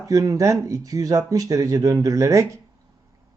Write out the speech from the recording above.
Yönünden 260 derece döndürülerek.